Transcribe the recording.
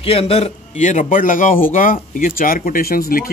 के अंदर ये रबड़ लगा होगा, ये 4 कोटेशंस लिखी।